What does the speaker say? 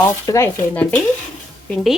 సాఫ్ట్గా అయిపోయిందండి పిండి.